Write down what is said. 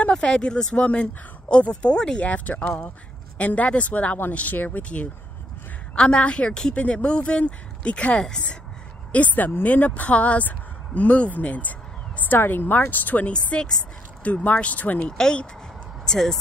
I'm a fabulous woman over 40 after all, and that is what I want to share with you. I'm out here keeping it moving because it's the Menopause Movement starting March 26th through March 28th to